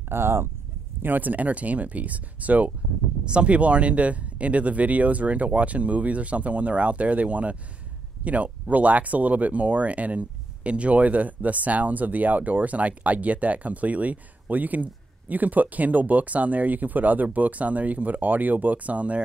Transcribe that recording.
You know, it's an entertainment piece. So some people aren't into the videos or into watching movies or something when they're out there. They want to, you know, relax a little bit more and enjoy the sounds of the outdoors. And I get that completely. Well, you can put Kindle books on there. You can put other books on there. You can put audio books on there.